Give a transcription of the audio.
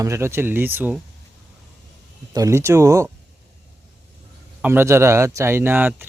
সেটা হচ্ছে লিচু। তো লিচু আমরা যারা চাইনা।